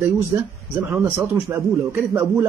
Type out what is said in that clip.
الديوث ده زي ما إحنا قلنا صلاته مش مقبولة، وكانت مقبولة.